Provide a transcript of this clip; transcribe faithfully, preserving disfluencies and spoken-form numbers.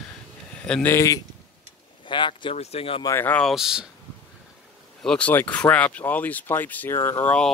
And they hacked everything on my house. It looks like crap. All these pipes here are all